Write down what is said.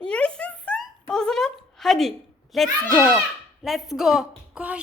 Yaşasın. O zaman hadi let's go. Let's go. Koş.